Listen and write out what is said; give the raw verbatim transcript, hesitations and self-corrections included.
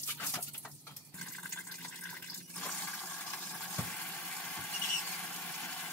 (no speech)